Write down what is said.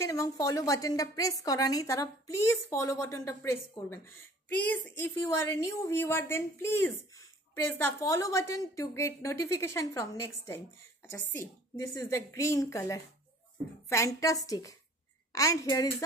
এবং follow বাটনটা press করা নেই, তারা please follow বাটনটা press করবেন। Please, if you are a new viewer, then please press the follow button to get notification from next time. আচ্ছা, see, this is the green color, fantastic, and here is the